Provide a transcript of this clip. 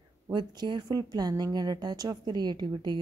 With careful planning and a touch of creativity,